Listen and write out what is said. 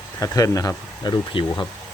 Pattern นะครับ แล้วดูผิวครับ